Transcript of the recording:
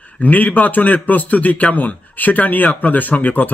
নির্বাচনের প্রস্তুতি কেমন সেটা নিয়ে আপনাদের সঙ্গে কথা।